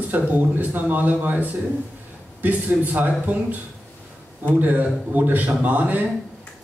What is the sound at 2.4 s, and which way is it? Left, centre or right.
A man's voice, right.